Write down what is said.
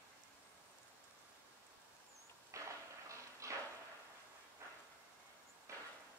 (no speech)